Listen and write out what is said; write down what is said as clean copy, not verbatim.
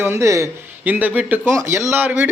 வந்து இந்த வீட்டுக்கும் எல்லார் வீடு.